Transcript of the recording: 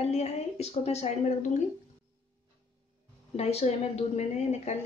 लिया है, इसको मैं साइड में रख दूंगी। 250 ml दूध मैंने निकाल।